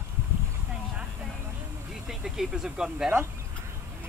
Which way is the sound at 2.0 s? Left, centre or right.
Centre.